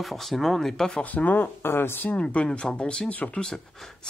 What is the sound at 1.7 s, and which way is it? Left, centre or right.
Speech, left.